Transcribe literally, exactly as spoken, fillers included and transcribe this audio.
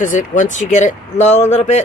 'Cause it, once you get it low a little bit,